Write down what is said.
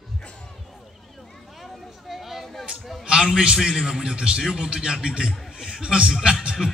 3,5 éve, mondja a testvér. Jobban tudják, mint én. Azt.